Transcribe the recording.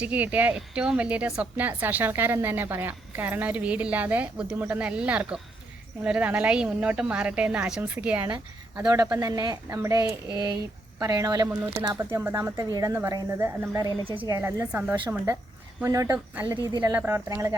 ചേച്ചിക്ക് കിട്ടിയ ഏറ്റവും വലിയൊരു സ്വപ്ന സാക്ഷാത്കാരം എന്ന് തന്നെ പറയാം. കാരണം ഒരു വീടില്ലാതെ ബുദ്ധിമുട്ടുന്ന എല്ലാവർക്കും നിങ്ങളൊരു തണലായി മുന്നോട്ടും മാറട്ടെ എന്ന് ആശംസിക്കുകയാണ്. അതോടൊപ്പം തന്നെ നമ്മുടെ ഈ പറയണ പോലെ 349-ാമത്തെ വീടെന്ന് പറയുന്നത് അത് നമ്മുടെ റീന ചേച്ചിക്കായാലും അതിലും സന്തോഷമുണ്ട്. മുന്നോട്ടും നല്ല രീതിയിലുള്ള പ്രവർത്തനങ്ങൾ.